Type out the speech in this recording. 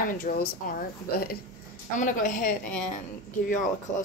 Diamond drills aren't, but I'm going to go ahead and give you all a close.